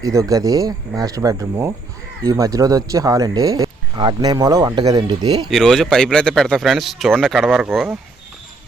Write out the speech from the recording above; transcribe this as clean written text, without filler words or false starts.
ఇది ఒక గది, మాస్టర్ బెడ్రూము. ఈ మధ్యలోది వచ్చి హాల్ అండి. ఆగ్నేయ మూల వంటగది అండి ఇది. ఈరోజు పైపులు అయితే పెడతా ఫ్రెండ్స్, చూడండి కడ వరకు.